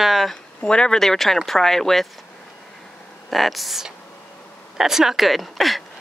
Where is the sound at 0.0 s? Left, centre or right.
Centre.